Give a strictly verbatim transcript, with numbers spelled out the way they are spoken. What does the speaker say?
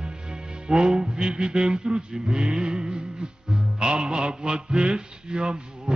Ou vive dentro de mim a mágoa desse amor.